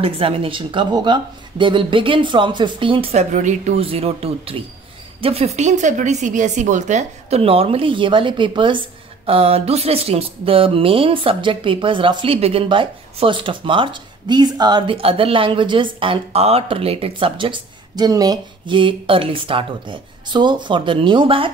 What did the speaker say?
Examination कब होगा? They will begin from 15 February 2023। जब 15 फरवरी CBSE बोलते हैं तो नॉर्मली ये वाले पेपर्स दूसरे streams, the main subject papers roughly begin by 1st of March. These are the other languages and art related subjects जिनमें ये अर्ली स्टार्ट होते हैं। So for the new batch.